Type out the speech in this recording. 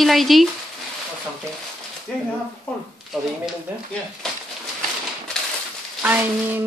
ID? Or something. Yeah, you have all. Oh, the email is there? Yeah. I mean.